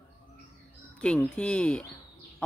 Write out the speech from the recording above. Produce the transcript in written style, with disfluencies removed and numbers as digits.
กิ่งที่